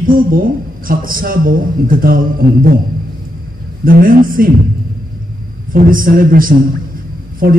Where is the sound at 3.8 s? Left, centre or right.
Right.